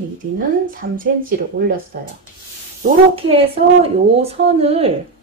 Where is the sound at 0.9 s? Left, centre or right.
Right.